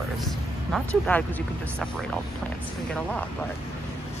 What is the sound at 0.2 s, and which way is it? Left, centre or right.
Speech, centre.